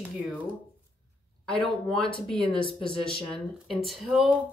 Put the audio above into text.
You. I don't want to be in this position until